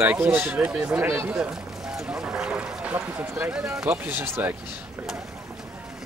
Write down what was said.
Voordat je het weet ben je 100 meter verder. Klapjes en strijkjes. Klapjes en strijkjes.